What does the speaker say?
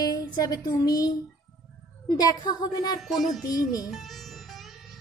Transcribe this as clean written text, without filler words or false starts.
যাবে তুমি, দেখা হবে না আর কোনো দিনই।